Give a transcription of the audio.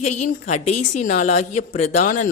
பண்டிகையின் கடைசி நாளாகிய பிரதான.